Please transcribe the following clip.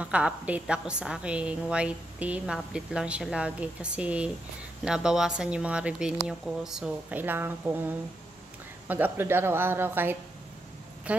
Maka-update ako sa aking YT. Ma-update lang siya lagi kasi nabawasan yung mga revenue ko. So, kailangan kong mag-upload araw-araw kahit